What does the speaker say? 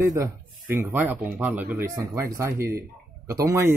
Da ringkhavai apong phālaga reisangkhavai kasā hi katomngai.